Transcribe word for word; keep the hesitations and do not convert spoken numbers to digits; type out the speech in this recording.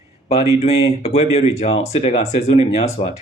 ပါတီတွင်းအကွဲအပြဲတွေကြောင့်စစ်တပ်ကဆယ်စုနှစ်များစွာ။